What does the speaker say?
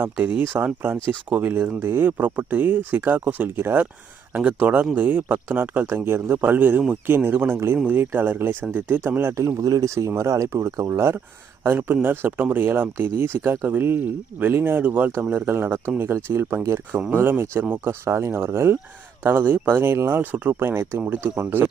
தேதி சான் பிரான்சிஸ்கோவிலிருந்து புறப்பட்டு சிகாகோ செல்கிறார். அங்கு தொடர்ந்து 10 நாட்கள் தங்கியிருந்து பல்வேறு முக்கிய நிறுவனங்களின் முதலீட்டாளர்களை சந்தித்து தமிழ்நாட்டில் முதலீடு செய்யுமாறு அழைப்பு விடுக்க உள்ளார். அதன் பின்னர் செப்டம்பர் 7ஆம் தேதி சிகாகோவில் வெளிநாடு வாழ் தமிழர்கள் நடத்தும் நிகழ்ச்சியில் பங்கேற்கும் முதலமைச்சர் மு.க. ஸ்டாலின் அவர்கள் தனது 17 நாள் சுற்றுப்பயணத்தை முடித்துக்கொண்டு.